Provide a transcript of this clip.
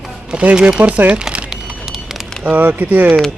आता हे वेफर्स आहेत. किती आहे?